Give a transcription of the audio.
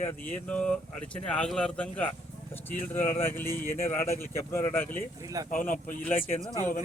ಅದು ಏನು ಅಡಚಣೆ ಆಗ್ಲಾರ್ದಂಗ ಸ್ಟೀಲ್ ರಾಡ್ ಆಗಲಿ, ಏನೇ ರಾಡ್ ಆಗಲಿ, ಕೆಬ್ಬಣ ರಾಡ್ ಆಗಲಿ, ಅವನ ಇಲಾಖೆಯಿಂದ ನಾವು ಅದನ್ನು.